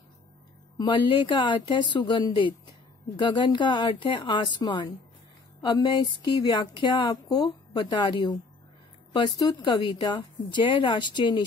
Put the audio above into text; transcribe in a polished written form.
मल्ले का अर्थ है सुगंधित, गगन का अर्थ है आसमान। अब मैं इसकी व्याख्या आपको बता रही हूँ। प्रस्तुत कविता जय राष्ट्रीय।